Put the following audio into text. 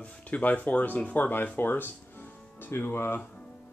2x4s and 4x4s to